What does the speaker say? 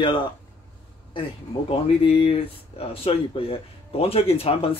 嘢啦。唔好講呢啲商業嘅嘢，講出件產品。